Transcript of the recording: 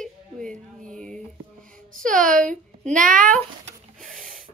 With you. So now.